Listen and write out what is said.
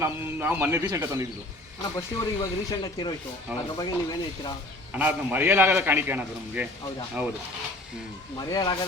ನಾವು ಮೊನ್ನೆ ರೀಸೆಂಟ್ ತಂದಿದ್ದು. ಅಣ್ಣ, ಬಸ್ತಿಯವರು ಇವಾಗ ರೀಸೆಂಟಾಗಿ ತೀರೋಯ್ತು, ಅದ್ರ ಬಗ್ಗೆ ನೀವೇನು ಹೇಳ್ತೀರಾ? ಅಣ್ಣ, ಅದನ್ನ ಮರೆಯಲಾಗದ ಕಾಣಿಕೆ ಅಣ್ಣ ಅದು ನಮಗೆ. ಹೌದಾ? ಹೌದು. ಮರೆಯಲಾಗದ.